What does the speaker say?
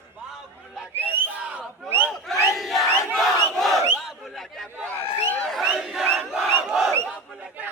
బాబులకే Babu Kalyan Babu, బాబులకే Babu Kalyan Babu, బాబులకే.